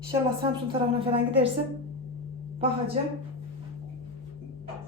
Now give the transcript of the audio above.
İnşallah Samsun tarafına falan gidersem bakacağım.